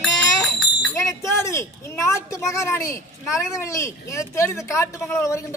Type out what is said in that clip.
என்னை தேடி இந்நாட்டு மகாராணி மரகதவள்ளி என்னை தேடி இந்த காட்டு மங்கள வருகின்ற.